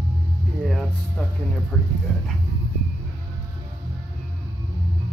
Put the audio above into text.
Yeah, it's stuck in there pretty good.